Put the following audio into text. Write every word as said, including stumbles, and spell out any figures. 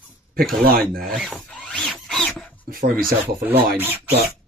Pick a line there and throw myself off a line, but